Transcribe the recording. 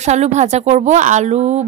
আলু ভাজা করব। আলু